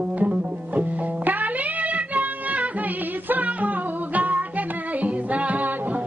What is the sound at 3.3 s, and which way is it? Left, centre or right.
Music, right.